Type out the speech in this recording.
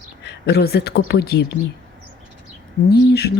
Розеткоподібні. Ніжно.